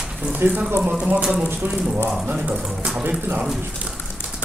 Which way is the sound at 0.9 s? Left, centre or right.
Centre.